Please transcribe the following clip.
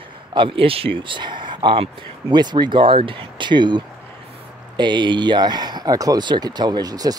of issues with regard to a closed circuit television system.